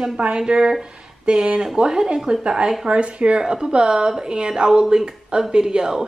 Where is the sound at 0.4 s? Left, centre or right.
Right.